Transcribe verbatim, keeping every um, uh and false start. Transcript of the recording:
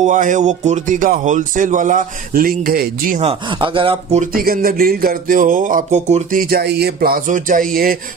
हुआ है वो कुर्ती का होलसेल वाला लिंक है। जी हाँ, अगर आप कुर्ती के अंदर डील करते हो, आपको कुर्ती चाहिए, प्लाजो चाहिए।